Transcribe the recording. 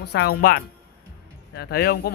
Sang ông bạn thấy ông có.